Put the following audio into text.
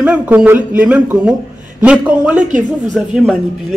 Mêmes Congolais, les mêmes Congo, les Congolais que vous, vous aviez manipulés.